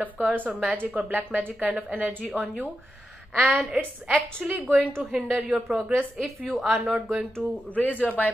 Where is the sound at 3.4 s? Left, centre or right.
Centre.